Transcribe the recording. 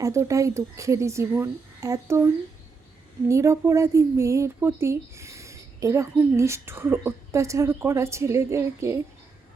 এতটাই দুঃখের জীবন, এত নিরপরাধী মেয়ের প্রতি এরকম নিষ্ঠুর অত্যাচার করা ছেলেদেরকে।